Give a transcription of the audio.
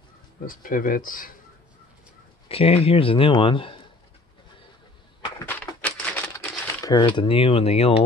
This pivots. Okay, here's a new one. Compare the new and the old.